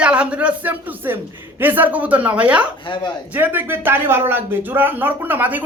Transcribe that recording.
আলহামদুলিল্লাহ same to same racer কবুতর না ভাইয়া? হ্যাঁ ভাই। যে দেখবে তারই ভালো লাগবে। জোড়া নরকুন্ডা মাদি।